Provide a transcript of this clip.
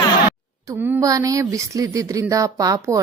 ತುಂಬಾನೇ ಬಿಸಿಲಿದ್ದಿದ್ರಿಂದ ಪಾಪು.